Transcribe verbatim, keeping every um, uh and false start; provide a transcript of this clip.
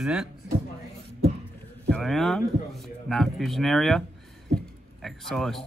Is it? Elion, non-fusion area. Exolus.